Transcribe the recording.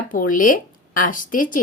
পড়লে আসতে।